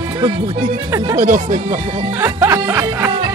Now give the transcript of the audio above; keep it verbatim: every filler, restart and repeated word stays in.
Claude Brie, il pourrait danser avec maman.